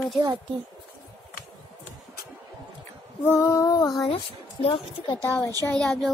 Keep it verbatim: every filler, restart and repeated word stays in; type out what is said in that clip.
दिखाती हूँ। वो वहाँ ना दरख्त कटा हुआ है, शायद आप लोग।